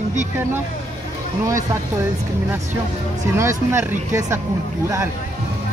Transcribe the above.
Indígena no es acto de discriminación, sino es una riqueza cultural.